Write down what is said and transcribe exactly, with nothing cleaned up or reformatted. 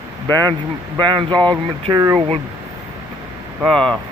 Bands, bands all the material with uh,